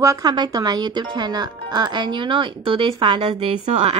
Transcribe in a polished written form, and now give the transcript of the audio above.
Welcome back to my YouTube channel. And you know today's Father's Day, so.